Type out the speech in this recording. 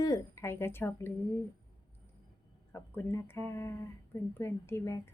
ไทยก็ชอบลื้อ ขอบคุณนะคะ เพื่อนๆที่แวะ